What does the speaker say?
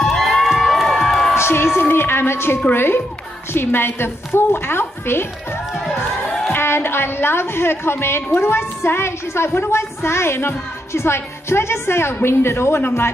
She's in the amateur group. She made the full outfit. And I love her comment. What do I say? She's like, what do I say? And she's like, should I just say I winged it all? And I'm like,